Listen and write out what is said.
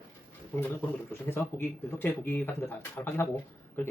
그런 거는 그런 거 좀 조심해서 후기, 그 흑체 후기 같은 거 다 잘 확인하고 그렇게.